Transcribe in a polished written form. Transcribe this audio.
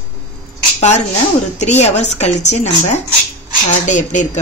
பாருங்க, ஒரு 3 ஹவர்ஸ் கழித்து நம்ம பரட்டை எப்படி இருக்கு.